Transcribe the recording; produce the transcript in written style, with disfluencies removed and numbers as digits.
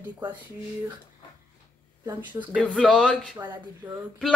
Des coiffures, plein de choses. Des vlogs. Voilà, des vlogs.